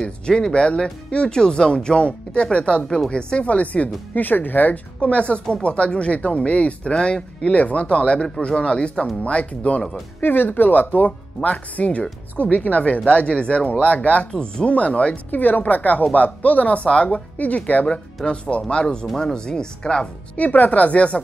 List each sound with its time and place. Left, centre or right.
0.0 s speech: left
3.4 s speech: left
10.2 s speech: left
11.1 s speech: left
14.3 s speech: left
14.7 s speech: left
17.8 s speech: left
20.3 s speech: left